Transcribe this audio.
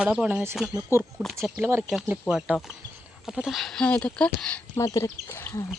അവിടെ പോകണമെന്ന് വെച്ചാൽ നമ്മൾ കുറുക്കുടിച്ചപ്പിൽ പറിക്കാൻ വേണ്ടി പോവാം കേട്ടോ. അപ്പോൾ ഇതൊക്കെ മധുര.